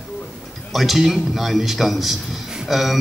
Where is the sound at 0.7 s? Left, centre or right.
Centre.